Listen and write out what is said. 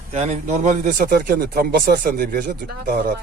Yani normal vites atarken de tam basarsan debriyaja daha rahat.